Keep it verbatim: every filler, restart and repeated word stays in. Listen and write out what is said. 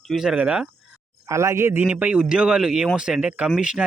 చూశారు కదా. అలాగే దీనిపై ఉద్యోగాలు ఏమొస్తాయంటే కమిషనర్.